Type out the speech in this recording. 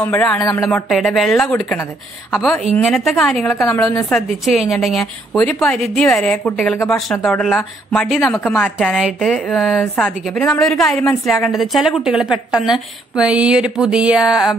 ആകുമ്പോഴാണ് നമ്മൾ മുട്ടയുടെ വെള്ള കൊടുക്കുന്നത്. അപ്പോൾ ഇങ്ങനത്തെ കാര്യങ്ങളൊക്കെ നമ്മളൊന്ന് ശ്രദ്ധിച്ചു കഴിഞ്ഞിട്ടുണ്ടെങ്കിൽ ഒരു പരിധി വരെ കുട്ടികൾക്ക് ഭക്ഷണത്തോടുള്ള മടി നമുക്ക് മാറ്റാനായിട്ട് സാധിക്കും. പിന്നെ നമ്മളൊരു കാര്യം മനസ്സിലാക്കേണ്ടത്, ചില കുട്ടികൾ പെട്ടെന്ന് ഈ ഒരു പുതിയ